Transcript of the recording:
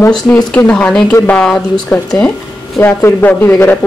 Mostly इसके नहाने के बाद यूज़ करते हैं या फिर बॉडी वगैरह।